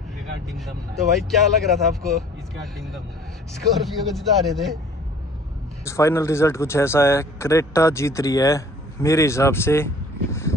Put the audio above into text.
तो भाई क्या लग रहा था आपको? इसका स्कॉर्पियो को जिता रहे थे। फाइनल रिजल्ट कुछ ऐसा है, क्रेटा जीत रही है मेरे हिसाब से।